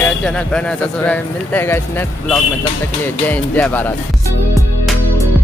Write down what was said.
Channel पर नए तो सब्सक्राइब। मिलते हैं guys next blog में, तब तक के लिए जय हिंद जय भारत।